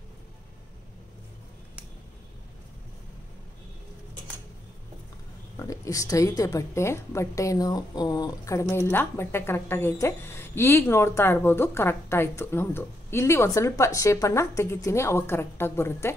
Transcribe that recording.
ನೋಡಿ ಇಷ್ಟೈತೆ ಬಟ್ಟೆ, ಬಟ್ಟೆ ಏನು ಕಡಿಮೆ ಇಲ್ಲ, ಬಟ್ಟೆ ಕರೆಕ್ಟಾಗೈತೆ. ಈಗ ನೋಡ್ತಾ ಇರ್ಬೋದು ಕರೆಕ್ಟ್ ಆಯಿತು ನಮ್ಮದು. ಇಲ್ಲಿ ಒಂದು ಸ್ವಲ್ಪ ಶೇಪನ್ನು ತೆಗಿತೀನಿ, ಅವಾಗ ಕರೆಕ್ಟಾಗಿ ಬರುತ್ತೆ.